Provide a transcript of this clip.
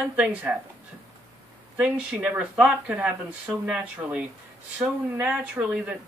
And things happened. Things she never thought could happen so naturally, so naturally that